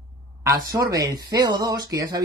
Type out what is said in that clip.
Absorbe el CO2, que ya sabéis.